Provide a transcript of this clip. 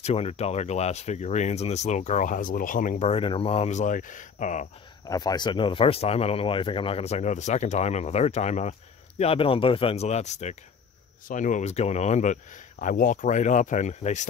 $200 glass figurines, and this little girl has a little hummingbird, and her mom's like, if I said no the first time, I don't know why you think I'm not going to say no the second time and the third time. Yeah, I've been on both ends of that stick. So I knew what was going on, but I walk right up and they